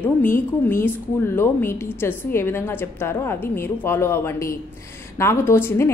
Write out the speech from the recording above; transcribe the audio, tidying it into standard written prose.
మీకు మీ స్కూల్లో మీ టీచర్స్ ఏ విధంగా చెప్తారో అది మీరు ఫాలో అవ్వండి. నాకు తోచింది.